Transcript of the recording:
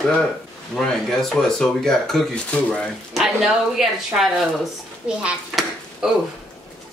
That. Right, guess what? So we got cookies too, right? I know, we gotta try those. We have. Oh.